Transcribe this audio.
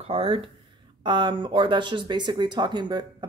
Card, or that's just basically talking about